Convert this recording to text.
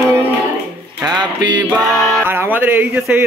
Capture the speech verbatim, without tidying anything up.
Happy birthday. আর আমাদের এই যে সেই।